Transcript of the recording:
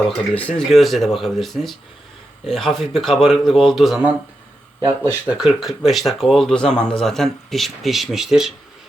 Bakabilirsiniz, gözle de bakabilirsiniz. Hafif bir kabarıklık olduğu zaman, yaklaşık da 40-45 dakika olduğu zaman da zaten pişmiştir.